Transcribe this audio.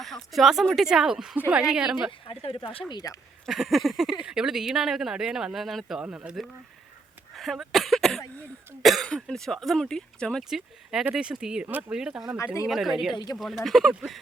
ശ്വാസം മുട്ടിച്ചാവും വഴി കയറുമ്പോ. അടുത്ത ഒരു പ്രാവശ്യം വീഴാം. ഇവള് വീണാണ് ഇവക്ക് നടുവേന വന്നതെന്നാണ് തോന്നുന്നത്. ശ്വാസം മുട്ടി ചുമച്ച് ഏകദേശം തീരും. നമ്മളെ വീട് കാണാൻ പറ്റും ഇങ്ങനെ ഒരു വഴിയാണ്. ആയിരിക്കും പോണത്.